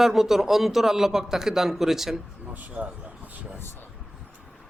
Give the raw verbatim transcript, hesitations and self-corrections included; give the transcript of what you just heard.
মতন অন্তর আল্লাহ পাক তাকে দান করেছেন। মাশাআল্লাহ, মাশাআল্লাহ।